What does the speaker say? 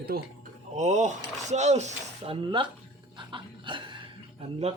Ito. Oh, sauce! Unlock! Unlock.